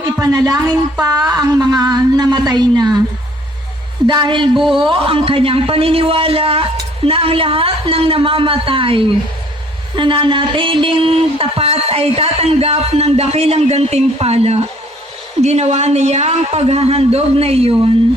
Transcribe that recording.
Ipanalangin pa ang mga namatay na. Dahil buo ang kanyang paniniwala na ang lahat ng namamatay nananatiling tapat ay tatanggap ng dakilang gantimpala. Ginawa niya ang paghahandog na iyon.